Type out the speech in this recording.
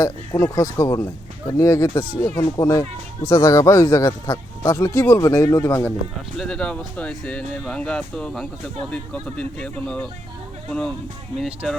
কোনো খোঁজ খবর নাই। তো নিয়ে গেতেছি, এখন কোনে উঁচা জায়গা পাই ওই জায়গাতে থাকবো। তা আসলে কি বলবেন এই নদী ভাঙ্গা নিয়ে? আসলে যেটা অবস্থা হয়েছে, ভাঙ্গা তো ভাঙতেছে কতদিন থেকে কোনো কোনো মিনিস্টার।